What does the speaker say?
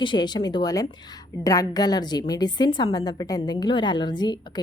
ശേഷം ഇതുപോലെ drug allergy, medicine സംബന്ധപ്പെട്ട എന്തെങ്കിലും ഒരു അലർജി ഒക്കെ.